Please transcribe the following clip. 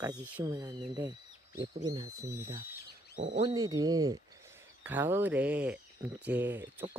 심어놨는데 예쁘게 나왔습니다. 오늘은 가을에 이제 조금.